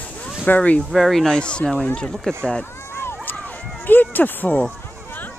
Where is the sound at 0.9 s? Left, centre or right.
Centre.